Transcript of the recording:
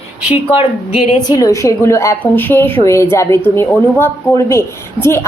শিকড় গেড়েছিল সেগুলো এখন শেষ হয়ে যাবে। তুমি অনুভব করবে যে।